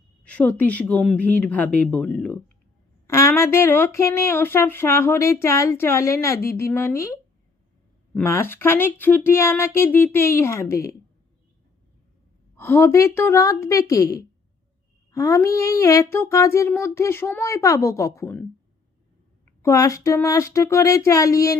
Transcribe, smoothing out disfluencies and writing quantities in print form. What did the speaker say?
সতীশ গম্ভীরভাবে বলল, আমাদের ওখানে ওসব শহরে চাল চলে না দিদিমণি। মাসখানেক ছুটি আমাকে দিতেই হবে। হবে তো রাঁধবে কে? আমি এই এত কাজের মধ্যে সময় পাবো কখন? কষ্ট মষ্ট করে চালিয়ে।